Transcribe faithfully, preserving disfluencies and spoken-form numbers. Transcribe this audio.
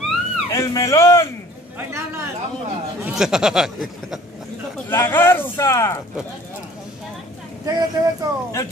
El melón. La garza. El